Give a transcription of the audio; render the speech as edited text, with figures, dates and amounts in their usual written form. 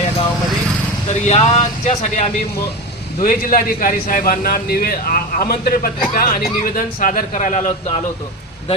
या गावामध्ये. तर याच्यासाठी आम्ही धुळे जिल्हाधिकारी साहेबांना आमंत्रण पत्रिका आणि निवेदन सादर करायला आलो होतो.